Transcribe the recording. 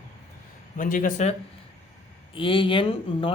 म्हणजे कसं, A N not.